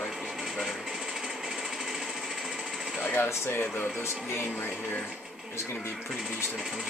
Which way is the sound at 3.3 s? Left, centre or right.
Left.